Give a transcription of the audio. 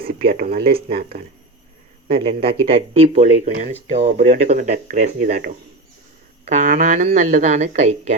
Recipe കേട്ടോ, നല്ല സ്നാക്കാണ്. നല്ല ഉണ്ടാക്കിയിട്ട് അടിപൊളിയായിരിക്കും. ഞാൻ സ്ട്രോബെറി കൊണ്ടൊക്കെ ഒന്ന് ഡെക്കറേഷൻ ചെയ്താട്ടോ. കാണാനും നല്ലതാണ്, കഴിക്കാൻ.